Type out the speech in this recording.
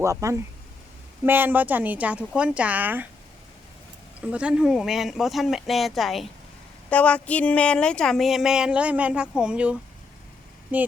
วบมัน แม่นบ่จ้ะนี่จ้ะทุกคนจ๋า บ่ทันฮู้แม่นบ่ทันแน่ใจ แต่ว่ากินแม่นเลยจ้ะแม่นเลยแม่นผักหมอยู่ นี่